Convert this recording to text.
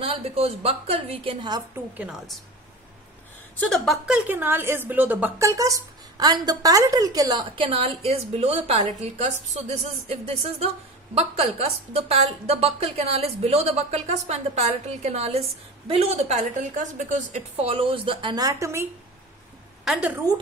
Because buccal we can have two canals. So the buccal canal is below the buccal cusp and the palatal canal is below the palatal cusp. So this is, if this is the buccal cusp, the buccal canal is below the buccal cusp and the palatal canal is below the palatal cusp, because it follows the anatomy. And the root